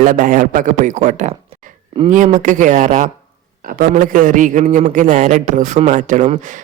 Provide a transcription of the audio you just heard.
ഉള്ള ബയർപ്പൊക്കെ പോയിക്കോട്ടെ. ഇനി നമുക്ക് കയറാം. അപ്പോൾ നമ്മൾ കയറിയിരിക്കണമെങ്കിൽ നമുക്ക് നേരെ ഡ്രസ്സ് മാറ്റണം.